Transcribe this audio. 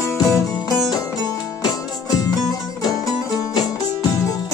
(no speech)